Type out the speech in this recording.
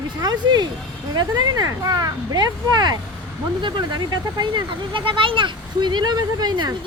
তুমি সাহসী, তোমার ব্যথা লাগে না? না। ব্রেভ বয়। বন্ধুদের বলে দাও, আমি ব্যথা পাই না। আমি ব্যথা পাই না। সুই দিলেও ব্যথা পাই না।